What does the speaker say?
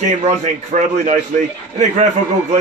Game runs incredibly nicely, and the graphical